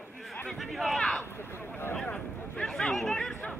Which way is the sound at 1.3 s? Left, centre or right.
Left.